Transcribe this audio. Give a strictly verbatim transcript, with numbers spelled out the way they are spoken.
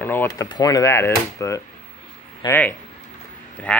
I don't know what the point of that is, but hey, it happened.